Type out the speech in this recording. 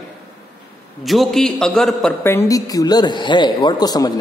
जो कि अगर परपेंडिकुलर है, वर्ड को समझना।